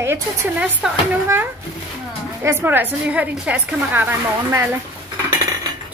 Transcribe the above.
Dato til næste år nu, hva'? Ellers må du altså lige høre dine klassekammerater i morgen, Malle.